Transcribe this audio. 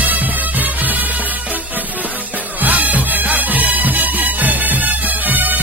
Rolando, Gerardo y Agustín Quispe.